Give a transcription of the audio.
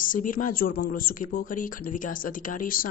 शिविरमा जोरबंगलो सुकेपोखरी खण्ड विकास अधिकारी।